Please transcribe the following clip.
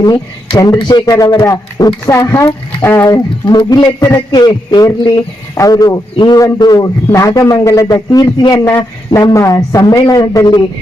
ಚಂದ್ರಶೇಖರ್ ಅವರ ಉತ್ಸಾಹ ಮುಗಿಲೆತ್ತರಕ್ಕೆ ಏರ್ಲಿ. ಅವರು ಈ ಒಂದು ನಾಗಮಂಗಲದ ಕೀರ್ತಿಯನ್ನ ನಮ್ಮ ಸಮ್ಮೇಳನದಲ್ಲಿ.